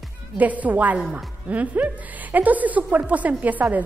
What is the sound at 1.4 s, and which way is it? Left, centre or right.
A woman's voice, right.